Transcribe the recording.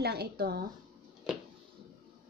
Lang ito.